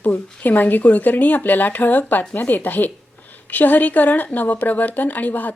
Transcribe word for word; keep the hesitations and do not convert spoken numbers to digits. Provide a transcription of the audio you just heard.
हेमांगी कुलकर्णी आपल्याला ठळक बातम्या देत आहे. शहरीकरण, नवप्रवर्तन आणि वाहतूक.